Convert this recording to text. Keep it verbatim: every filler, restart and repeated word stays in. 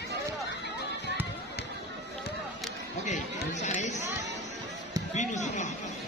Oke, Gonzales, Venus Rock.